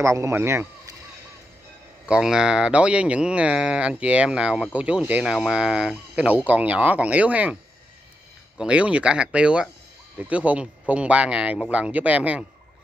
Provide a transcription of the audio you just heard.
Bông của mình nha. Còn đối với những anh chị em nào mà cô chú anh chị nào mà cái nụ còn nhỏ còn yếu ha, còn yếu như cả hạt tiêu á, thì cứ phun 3 ngày một lần giúp em ha.